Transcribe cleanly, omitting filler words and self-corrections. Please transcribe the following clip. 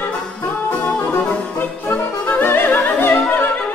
(no speech)